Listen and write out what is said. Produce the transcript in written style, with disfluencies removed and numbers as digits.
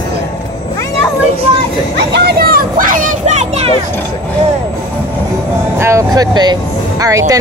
I know which one. I don't know what is right now. Motion sickness. Oh, could be. All right, then.